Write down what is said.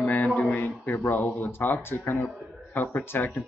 Doing ClearBrow over the top to kind of help protect and